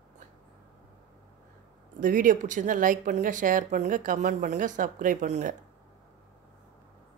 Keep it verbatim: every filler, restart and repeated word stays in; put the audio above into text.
இந்த வீடியோ பிடிச்சிருந்தால் லைக் பண்ணுங்கள், ஷேர் பண்ணுங்கள், கமெண்ட் பண்ணுங்கள், சப்ஸ்கிரைப் பண்ணுங்கள்.